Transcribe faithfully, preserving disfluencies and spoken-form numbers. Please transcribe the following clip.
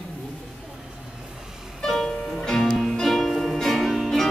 (no speech)